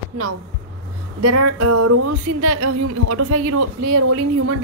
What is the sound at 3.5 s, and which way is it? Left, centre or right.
Speech, right.